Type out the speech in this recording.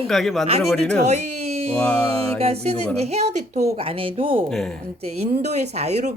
가게 만들어 버리는. 아니, 근데 저희가 와, 이거 봐라. 쓰는 이제 헤어 디톡 안에도 이제 인도에서.